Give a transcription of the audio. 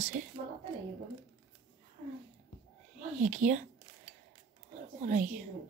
से बनाते नहीं हो कभी। ये किया और ये।